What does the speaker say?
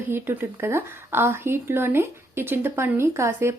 Heat ఉంటుంది కదా, ఆ హీట్లోనే ఈ చింతపండుని కాసేపు.